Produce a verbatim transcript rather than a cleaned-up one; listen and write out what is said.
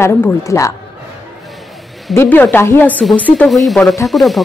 ଆରମ୍ଭ ହୋଇଥିଲା। ଦିବ୍ୟ ଟାହିଆ ସୁଭୂଷିତ ହୋଇ ବଡ଼ଠାକୁର।